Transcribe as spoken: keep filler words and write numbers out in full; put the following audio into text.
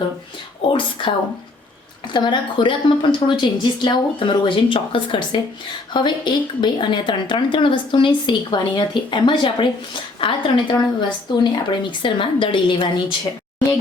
Oats ખાઓ. તમારા ખોરાકમાં પણ થોડું ચેન્જીસ લાવો, તમારું વજન ચોક્કસ ઘટશે. હવે એક, બે અને ત્રણ, ત્રણ ત્રણ વસ્તુને શેકવાની નથી, એમ જ આપણે આ ત્રણે ત્રણ વસ્તુને આપણે મિક્સરમાં દળી લેવાની છે.